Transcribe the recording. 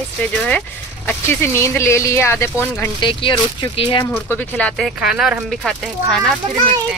इससे जो है अच्छी सी नींद ले ली है आधे पौन घंटे की और उठ चुकी है। हम हुर को भी खिलाते हैं खाना और हम भी खाते हैं खाना, फिर मिलते हैं।